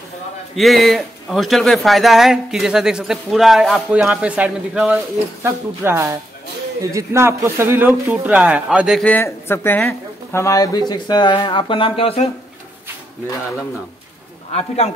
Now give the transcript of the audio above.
ये हॉस्टल को फ़ायदा है कि जैसा देख सकते हैं पूरा आपको यहाँ पे साइड में दिख रहा होगा, ये सब टूट रहा है, ये जितना आपको सभी लोग टूट रहा है। और देख सकते हैं हमारे बीच एक सर आए हैं, आपका नाम क्या है सर? मेरा आलम नाम। आप ही काम।